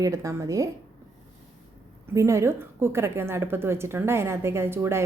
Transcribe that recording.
എടുത്താൽ മതി. പിന്നെ ഒരു കുക്കറൊക്കെ ഒന്ന് അടുപ്പത്ത് വെച്ചിട്ടുണ്ട്. അതിനകത്തേക്ക് അത് ചൂടായി.